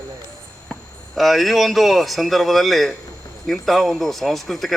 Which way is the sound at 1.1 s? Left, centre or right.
Centre.